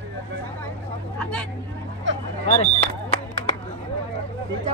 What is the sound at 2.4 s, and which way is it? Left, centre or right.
Speech, left.